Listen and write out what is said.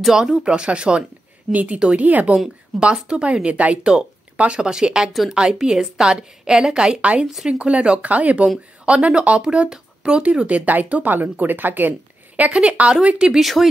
জনপ্রশাসন, নীতি তৈরি এবং বাস্তবায়নের দায়িত্ব। পাশাপাশি একজন আইপিএস তার এলাকায় আইন শৃঙ্খলা রক্ষা এবং অন্যান্য অপরাধ প্রতিরোধের দায়িত্ব পালন করে থাকেন। এখানে আরও একটি বিষয়।